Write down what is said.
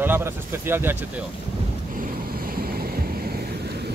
Palabras especial de HTO.